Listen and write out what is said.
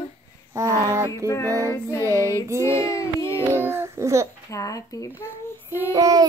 Happy birthday to you. Happy birthday.